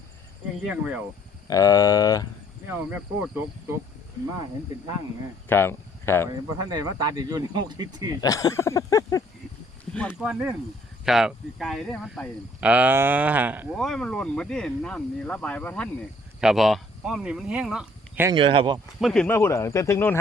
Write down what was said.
เลี้ยงเลี้ยงไว้เอา เออ เนี่ยเอาแม่โก้จกจกขึ้นมาเห็นเป็นทางไง ครับครับ บ่ท่านใดมาตัดอีกอยู่ในหกที่ที่หมดก้อนนี่ ครับ ปีไก่เนี่ยมันไป เออฮะ โอ้ยมันหล่นหมดดิน้ำนี่ระบายบ่ทันนี่ ครับพอ ห้อมนี่มันแห้งเนาะ แห้งอยู่ครับพ่อมันขึ้นมาพูดอ่ะแต่ถึงโน่น